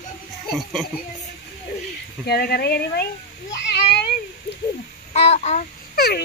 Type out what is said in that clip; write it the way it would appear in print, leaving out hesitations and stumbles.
Gara-gara ya, Mai?